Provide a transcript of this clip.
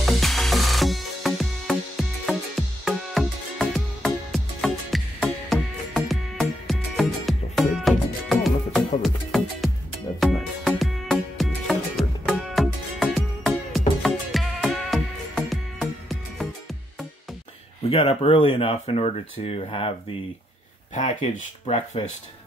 We got up early enough in order to have the packaged breakfast.